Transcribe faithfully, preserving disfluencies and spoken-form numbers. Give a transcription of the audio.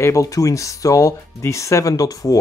Able to install the seven point four.